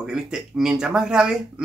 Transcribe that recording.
Porque, viste, mientras más grave,